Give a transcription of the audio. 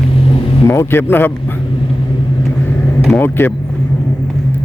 เหมาเก็บนะครับ เหมาเก็บ